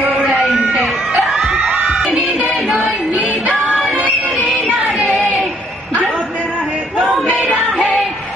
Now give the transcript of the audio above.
जो तेरा है तो मेरा है।